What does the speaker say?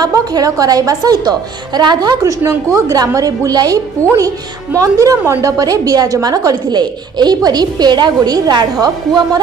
ଖେଳ କରାଇବା ସହିତ ରାଧାକୃଷ୍ଣଙ୍କୁ ଗ୍ରାମରେ ବୁଲାଇ ପୁଣି ମନ୍ଦିର ମଣ୍ଡପରେ ବିରାଜମାନ କରିଥିଲେ। ଏହିପରି ପେଡ଼ାଗୋଡ଼ି, ରାଢ଼, କୁଆମରା।